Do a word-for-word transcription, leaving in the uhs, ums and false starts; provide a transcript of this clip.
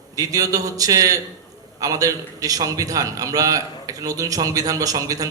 দ্বিতীয়ত হচ্ছে আমাদের যে সংবিধান, আমরা একটা নতুন সংবিধান বা সংবিধান।